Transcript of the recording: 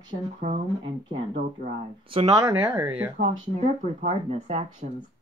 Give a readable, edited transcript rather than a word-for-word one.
Chrome and Kendall Drive. So not in our area. Precautionary preparedness actions.